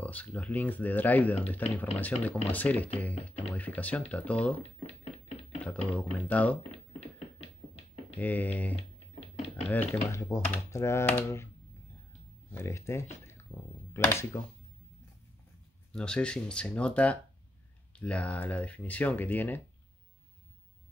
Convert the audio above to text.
Los links de Drive de donde está la información de cómo hacer esta modificación. Está todo documentado. A ver qué más le puedo mostrar. A ver este es un clásico. No sé si se nota la definición que tiene.